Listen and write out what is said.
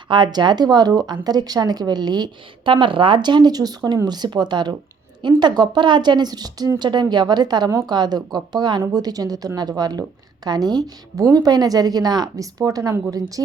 ఆ జాతి వారు అంతరిక్షానికి వెళ్ళి తమ రాజ్యాన్ని చూసుకొని మురిసిపోతారు. ఇంత గొప్ప రాజ్యాన్ని సృష్టించడం ఎవరి తరమో కాదు, గొప్పగా అనుభూతి చెందుతున్నారు వాళ్ళు. కానీ భూమిపైన జరిగిన విస్ఫోటనం గురించి.